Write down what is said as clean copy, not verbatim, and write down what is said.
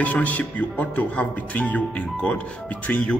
Relationship you ought to have between you and God, between you